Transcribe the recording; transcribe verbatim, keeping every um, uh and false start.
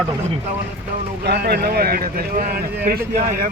સત્તાવન, અઠ્ઠાવન, ઓગણસાઠ.